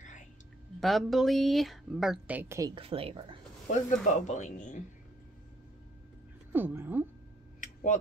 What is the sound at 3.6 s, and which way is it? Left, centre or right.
Speech, left.